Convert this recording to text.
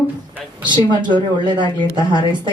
ಶ್ರೀಮಂಜು ಅವರೇ, ಒಳ್ಳೇದಾಗ್ಲಿ ಅಂತ ಹಾರೈಸ್ತಾ.